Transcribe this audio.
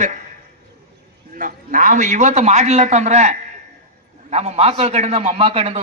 ನಾವು ಇವತ್ತು ಮಾಡ್ಲಿಲ್ಲ ಅಂತಂದ್ರೆ ನಮ್ಮ ಮಕ್ಕಳ ಕಡೆಯಿಂದ, ಮೊಮ್ಮಕ್ಕಳ ಕಡೆಯಿಂದ.